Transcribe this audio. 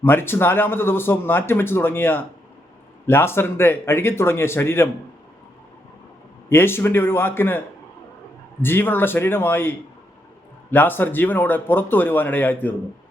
മരിച്ച് നാലാമത്തെ ദിവസവും നാറ്റം വെച്ച് തുടങ്ങിയ ലാസറിന്റെ അഴുകിത്തുടങ്ങിയ ശരീരം യേശുവിന്റെ ഒരു വാക്കിന് ജീവനുള്ള ശരീരമായി ലാസർ ജീവനോടെ പുറത്തു വരുവാനിടയായി തീർന്നു.